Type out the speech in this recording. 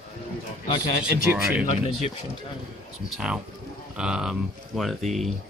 Like an Egyptian, like an Egyptian Tau. Some Tau. One of the